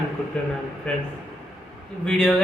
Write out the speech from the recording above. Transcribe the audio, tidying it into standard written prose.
అనుకుంటున్నాను ఫ్రెండ్స్. ఈ వీడియో.